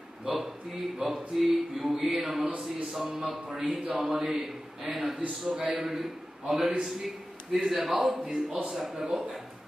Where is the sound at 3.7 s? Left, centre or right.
Right.